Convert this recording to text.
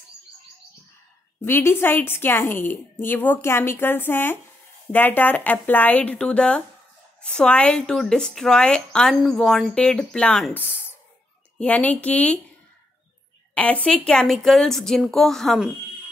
Weedicides क्या हैं? ये वो केमिकल्स हैं that are applied to the soil to destroy unwanted plants, यानी कि ऐसे केमिकल्स जिनको हम